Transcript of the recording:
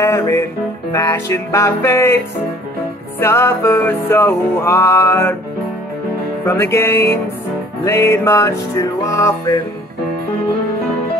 Fashioned by fate, suffer so hard from the games played much too often.